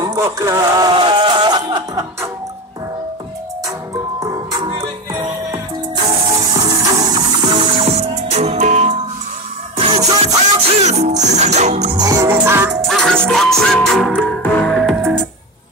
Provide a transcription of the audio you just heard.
Buckler.